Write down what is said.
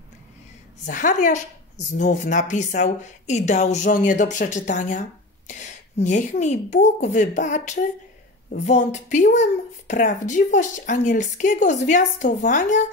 Zachariasz znów napisał i dał żonie do przeczytania. Niech mi Bóg wybaczy, wątpiłem w prawdziwość anielskiego zwiastowania.